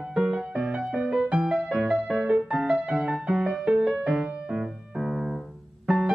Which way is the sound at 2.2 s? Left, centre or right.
Right.